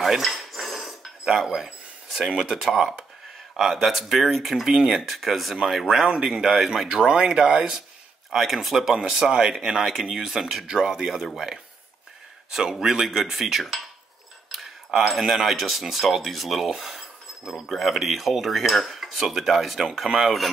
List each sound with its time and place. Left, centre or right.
0.0 s cutlery: centre
2.1 s speech: centre
3.5 s cutlery: centre
5.7 s speech: centre
7.3 s speech: right
8.3 s cutlery: centre
8.9 s speech: centre
12.7 s cutlery: centre
14.5 s speech: centre
17.6 s cutlery: centre